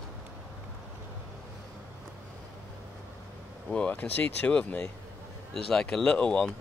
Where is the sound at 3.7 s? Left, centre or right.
Centre.